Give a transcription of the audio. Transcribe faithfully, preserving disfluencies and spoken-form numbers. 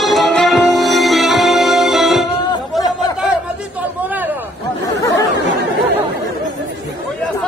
¡Te voy a matar, maldito alborada! Voy a